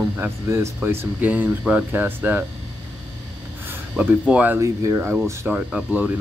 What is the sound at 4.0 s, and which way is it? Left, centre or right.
Speech, centre.